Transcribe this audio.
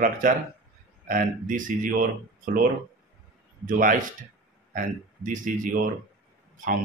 Structure, and this is your floor joist, and this is your foundation.